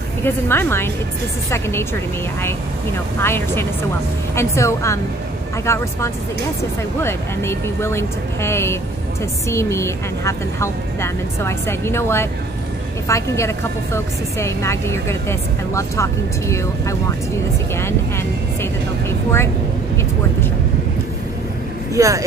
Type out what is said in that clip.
Because in my mind, this is second nature to me. I understand it so well. And so I got responses that yes, yes, I would, and they'd be willing to pay to see me and have them help them. And so I said, you know what? If I can get a couple folks to say, Magda, you're good at this, I love talking to you, I want to do this again, and say that they'll pay for it, it's worth a shot. Yeah.